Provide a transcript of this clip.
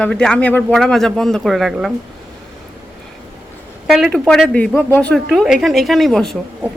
আমি আবার বড়া ভাজা বন্ধ করে রাখলাম। তাহলে একটু পরে দিব, বসো একটু এখানেই বসো।